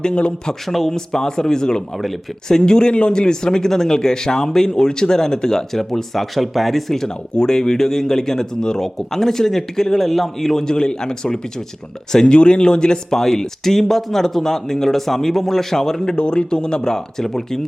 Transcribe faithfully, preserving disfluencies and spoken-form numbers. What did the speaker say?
മദ്യങ്ങളും ഭക്ഷണവും സ്പാ സർവീസുകളും അവിടെ ലഭ്യം. സെഞ്ചൂറിയൻ ലോഞ്ചിൽ വിശ്രമിക്കുന്ന നിങ്ങൾക്ക് ഷാമ്പയിൻ ഒഴിച്ചു തരാനെത്തുക ചിലപ്പോൾ സാക്ഷാൽ പാരീസ് ഹിൽട്ടൺ ആവും. കൂടെ വീഡിയോ ഗെയിം കളിക്കാൻ എത്തുന്നത് റോക്കും. അങ്ങനെ ചില ഞെട്ടിക്കലുകളെല്ലാം ഈ ലോഞ്ചുകളിൽ അമെക്സ് ഒളിപ്പിച്ചു വെച്ചിട്ടുണ്ട്. സെഞ്ചൂറിയൻ ലോഞ്ചിലെ സ്പായിൽ സ്റ്റീം ബാത്ത് നടത്തുന്ന നിങ്ങളുടെ സമീപമുള്ള ഷവറിന്റെ ഡോറിൽ തൂങ്ങുന്ന ബ്രാ ചിലപ്പോൾ കിം.